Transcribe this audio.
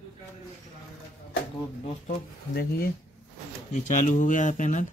तो दोस्तों देखिए ये चालू हो गया है पैनल।